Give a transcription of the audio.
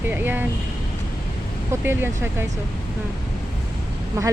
Kaya yan. Hotel yan siya, guys. Oh. Mahal.